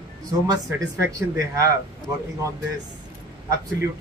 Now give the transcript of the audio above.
So much satisfaction they have working on this. Absolutely.